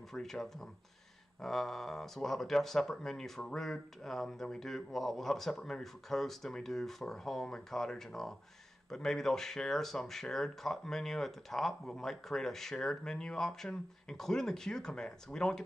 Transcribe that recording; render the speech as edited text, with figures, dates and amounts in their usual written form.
For each of them. So we'll have a separate menu for route than we do, well, we'll have a separate menu for coast than we do for home and cottage and all. But maybe they'll share some shared menu at the top. We might create a shared menu option, including the queue command. So we don't get